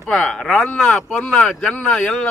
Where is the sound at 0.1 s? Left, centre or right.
Centre.